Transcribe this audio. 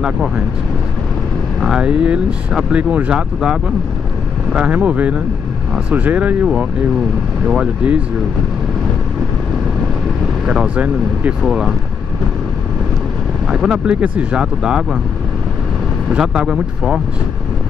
Na corrente. Aí eles aplicam um jato d'água para remover, né, a sujeira e o óleo diesel, o querosene, o que for lá. Aí quando aplica esse jato d'água, o jato d'água é muito forte.